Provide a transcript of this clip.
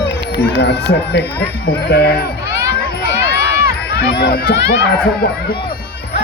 ทีมงานเซนเน่งครับมุมแดง ทีมงานจากวัดนาสวรรค์ครับ